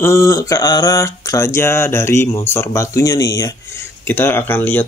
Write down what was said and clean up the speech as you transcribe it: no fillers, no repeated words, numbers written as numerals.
ke arah raja dari monster batunya nih ya. Kita akan lihat.